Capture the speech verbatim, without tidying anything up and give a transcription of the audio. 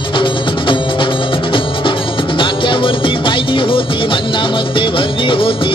नाक्यावरती पायदी होती, मन्नामध्ये भरली होती.